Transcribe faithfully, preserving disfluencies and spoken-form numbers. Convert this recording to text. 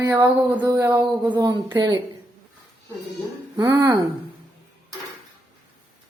ಯಾವಾಗ ಹೋಗೋದು, ಯಾವಾಗ ಹೋಗೋದು ಅಂಥೇಳಿ. ಹ್ಞೂ.